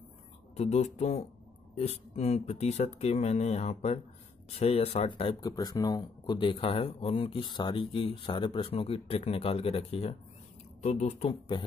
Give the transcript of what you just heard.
तो दोस्तों, इस प्रतिशत के मैंने यहाँ पर 6 या 7 टाइप के प्रश्नों को देखा है और उनकी सारे प्रश्नों की ट्रिक निकाल के रखी है। तो दोस्तों, पहले।